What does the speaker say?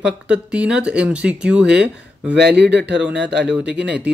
फक्त 3च MCQ हे व्हॅलिड ठरवण्यात आले होते की नाही.